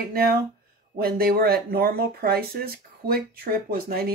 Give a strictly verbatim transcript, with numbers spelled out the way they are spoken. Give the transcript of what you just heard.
Now, when they were at normal prices, Kwik Trip was ninety.